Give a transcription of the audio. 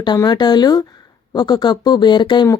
టమాటాలు, 1 కప్పు బీరకాయ.